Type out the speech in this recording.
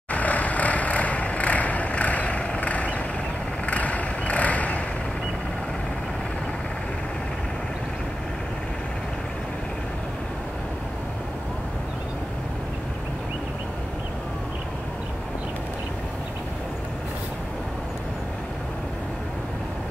(no speech)